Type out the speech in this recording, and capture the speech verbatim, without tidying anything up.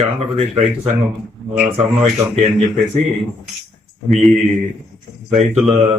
ఆంధ్రప్రదేశ్ రైతు సంఘం ఆ, సమన్వయ కమిటీ అని చెప్పేసి ఈ రైతుల.